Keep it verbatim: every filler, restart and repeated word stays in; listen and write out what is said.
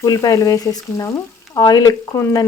ఉల్లిపాయలు వేసేసుకుందాము. ఆయిల్ ఎక్కువ ఉందని.